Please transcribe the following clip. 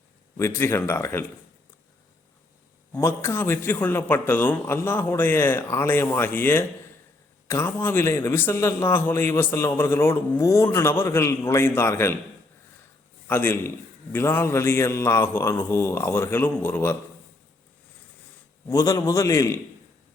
வெற்றி கண்டார்கள். மக்கா வெற்றி கொள்ளப்பட்டதும் அல்லாஹுடைய ஆலயமாகிய காபாவிலே நபி ஸல்லல்லாஹு அலைஹி வஸல்லம் அவர்களோடு 3 நபர்கள் நுழைந்தார்கள். அதில் பிலால் ரலியல்லாஹு அன்ஹு அவர்களும் ஒருவர். முதலில்.